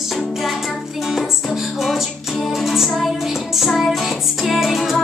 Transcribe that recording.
You got nothing else to hold. You're getting tighter and tighter. It's getting harder.